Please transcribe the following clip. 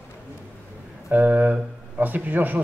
Alors c'est plusieurs choses.